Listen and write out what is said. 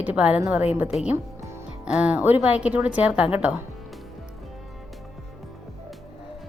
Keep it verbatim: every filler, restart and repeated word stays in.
പാലെന്ന് പറയുമ്പോഴത്തേക്കും ഒരു പാക്കറ്റ് കൂടെ ചേർക്കാം കേട്ടോ.